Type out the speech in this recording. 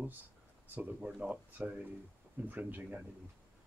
So that we're not infringing any.